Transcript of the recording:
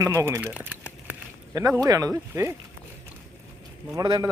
നോക്കുന്നില്ല. എന്നാ തൂളിയാണിത്? നമ്മുടെ തേണ്ട.